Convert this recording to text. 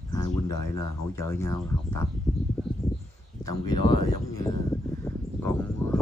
Hai huynh đệ là hỗ trợ nhau là học tập. Trong khi đó là giống như con.